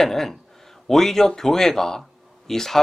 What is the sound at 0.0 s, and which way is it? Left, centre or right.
Speech, centre.